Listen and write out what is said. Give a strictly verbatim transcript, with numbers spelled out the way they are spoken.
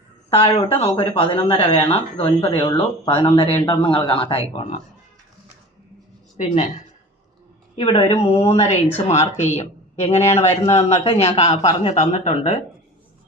താഴോട്ട് നമുക്കൊരു പതിനൊന്നര വേണം. ഇത് ഒൻപതേ ഉള്ളൂ, പതിനൊന്നര ഉണ്ടെന്ന് നിങ്ങൾ കണക്കായിക്കോണം. പിന്നെ ഇവിടെ ഒരു മൂന്നര ഇഞ്ച് മാർക്ക് ചെയ്യും. എങ്ങനെയാണ് വരുന്നതെന്നൊക്കെ ഞാൻ പറഞ്ഞു തന്നിട്ടുണ്ട്.